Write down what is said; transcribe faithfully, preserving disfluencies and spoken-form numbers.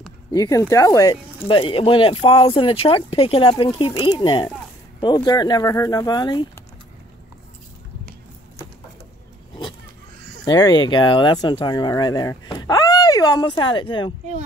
You can throw it, but when it falls in the truck, pick it up and keep eating it. A little dirt never hurt nobody. There you go. That's what I'm talking about right there. Oh, you almost had it too.